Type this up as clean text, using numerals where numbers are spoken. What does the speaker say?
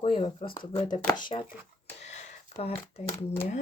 Ви просто будете пищати. Карта дня.